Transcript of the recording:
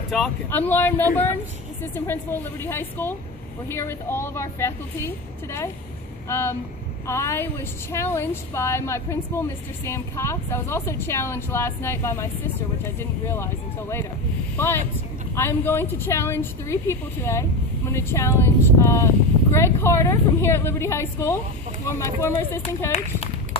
Talking. I'm Lauren Milburn, Assistant Principal at Liberty High School. We're here with all of our faculty today. I was challenged by my principal, Mr. Sam Cox. I was also challenged last night by my sister, which I didn't realize until later. But I'm going to challenge three people today. I'm going to challenge Greg Carter from here at Liberty High School, my former assistant coach.